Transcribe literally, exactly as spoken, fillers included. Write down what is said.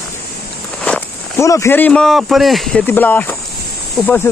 पुनः फेरि म पनि यति बेला उपस्थित।